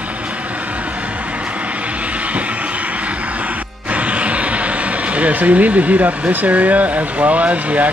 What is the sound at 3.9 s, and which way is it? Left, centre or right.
Music, right.